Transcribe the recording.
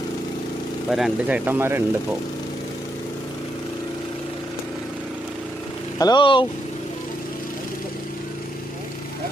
ഇപ്പോൾ രണ്ട് ചേട്ടന്മാരുണ്ട് ഇപ്പോൾ. ഹലോ.